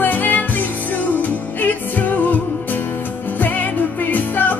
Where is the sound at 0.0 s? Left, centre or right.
Left.